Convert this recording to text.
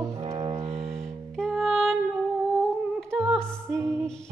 Genug, dass ich.